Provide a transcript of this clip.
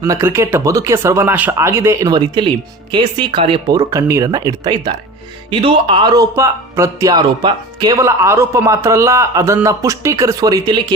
ನನ್ನ ಕ್ರಿಕೆಟ್ ಬದುಕೆ ಸರ್ವನಾಶ ಆಗಿದೆ ಎನ್ನುವ ರೀತಿಯಲ್ಲಿ ಕೆಸಿ ಕಾರ್ಯಪ್ಪ ಅವರು ಕಣ್ಣೀರನ್ನ ಇಡ್ತಾ ಇದ್ದಾರೆ. ಇದು ಆರೋಪ ಪ್ರತ್ಯಾರೋಪ, ಕೇವಲ ಆರೋಪ ಮಾತ್ರ ಅಲ್ಲ, ಅದನ್ನ ಪುಷ್ಟೀಕರಿಸುವ ರೀತಿಯಲ್ಲಿ.